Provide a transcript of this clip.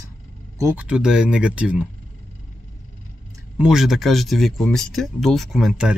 Колкото и да е негативно. Може да кажете вие какво мислите долу в коментари.